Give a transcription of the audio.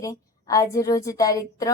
આજ રોજ તારીખ 3.